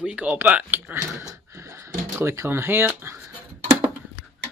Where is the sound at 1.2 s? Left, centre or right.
Right.